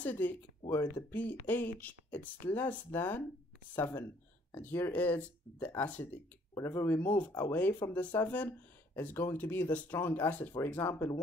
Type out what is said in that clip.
Acidic, where the pH it's less than 7, and here is the acidic. Whenever we move away from the 7, it's going to be the strong acid. For example,